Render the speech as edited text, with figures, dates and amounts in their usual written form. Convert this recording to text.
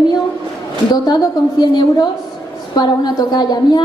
Dotado con 100 euros para una tocaya mía.